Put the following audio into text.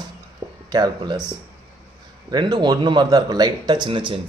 calculus. ரெண்டும் ஒன்று மாதிரி தான் இருக்கும், லைட்டாக சின்ன சேஞ்ச்.